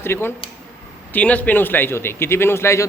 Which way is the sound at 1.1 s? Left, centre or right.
Left.